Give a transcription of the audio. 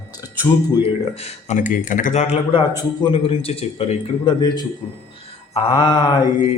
చూపు మనకి కనకధారలో కూడా ఆ చూపు అని గురించి చెప్పారు. ఇక్కడ కూడా అదే చూపు. ఈ.